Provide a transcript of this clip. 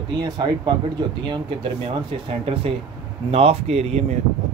होती हैं, side pocket जो होती हैं, उनके दरमियान से, सेंटर से, नाफ के एरिए में।